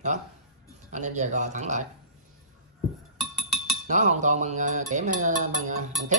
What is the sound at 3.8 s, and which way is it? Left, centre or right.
Speech, centre.